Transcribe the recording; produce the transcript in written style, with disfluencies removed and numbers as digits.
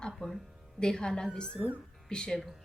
आपण देहाला विसरून विषयभोग.